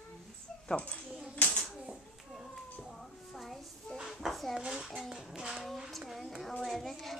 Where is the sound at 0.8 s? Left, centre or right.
Left.